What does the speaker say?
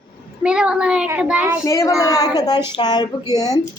Merhabalar arkadaşlar. Merhabalar arkadaşlar. Bugün